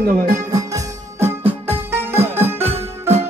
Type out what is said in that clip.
ভাই।